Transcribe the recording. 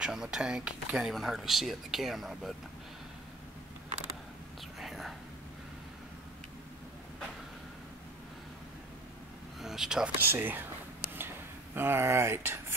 On the tank. You can't even hardly see it in the camera, but it's right here. It's tough to see. All right.